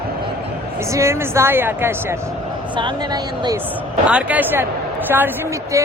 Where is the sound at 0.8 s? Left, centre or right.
Centre.